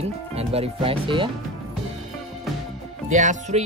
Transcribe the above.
And very fresh here. There are three.